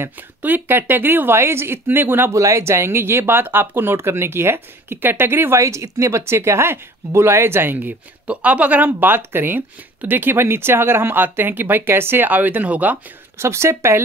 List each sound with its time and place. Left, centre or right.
0.4 s speech: right
2.3 s speech: right
5.6 s speech: right
8.3 s speech: right
12.3 s speech: right
13.4 s speech: right